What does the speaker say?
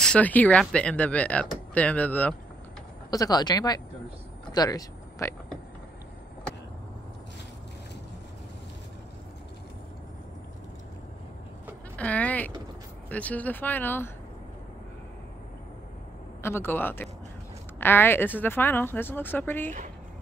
So he wrapped the end of it at the end of the, what's it called? Drain pipe? Gutters. Gutters pipe. All right, this is the final. I'm gonna go out there. All right, this is the final. Doesn't it look so pretty?